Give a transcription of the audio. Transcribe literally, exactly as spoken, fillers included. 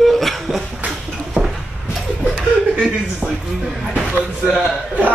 He's just like, mm, what's that?